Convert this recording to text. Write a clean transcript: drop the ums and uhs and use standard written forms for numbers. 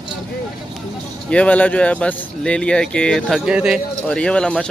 ये वाला जो है बस ले लिया है कि थक गए थे, और ये वाला।